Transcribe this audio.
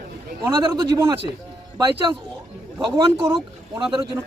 ওনাদেরও তো জীবন আছে, by chance ভগবান করুক ওনাদেরও যেন।